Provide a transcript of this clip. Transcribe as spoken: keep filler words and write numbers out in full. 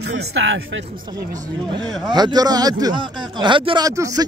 خمسطاش فايت خمسطاش في الزين. هادي راه عند هادي راه عنده.